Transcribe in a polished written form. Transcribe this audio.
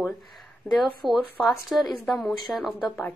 Therefore, faster is the motion of the particle.